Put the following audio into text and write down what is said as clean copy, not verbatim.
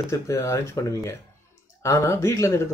எடுத்து அரேஞ்ச் பண்ணுவீங்க. ஆனால் வீட்டிலேருந்து எடுக்கும்.